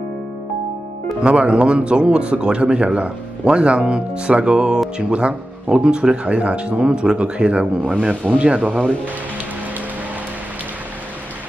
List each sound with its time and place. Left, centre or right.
1.2 s speech: right